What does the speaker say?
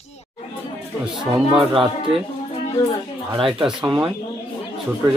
সোমবার রাত্রে 2:30টার সময় ছোটো।